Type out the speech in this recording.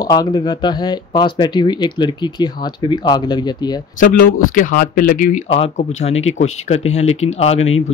आग लगाता है। पास बैठी हुई एक लड़की के हाथ पे भी आग लग जाती है। सब लोग उसके हाथ पे लगी हुई आग को बुझाने की कोशिश करते हैं, लेकिन आग नहीं।